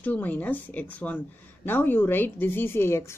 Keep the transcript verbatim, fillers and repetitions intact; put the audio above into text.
two minus x one. Now you write this is a x.